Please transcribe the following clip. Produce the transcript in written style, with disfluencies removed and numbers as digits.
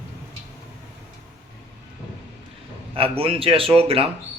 આ ગુંદ છે 100 ગ્રામ.